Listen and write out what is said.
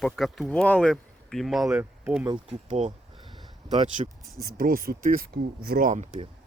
Покатували, піймали помилку по датчику збросу тиску в рампі.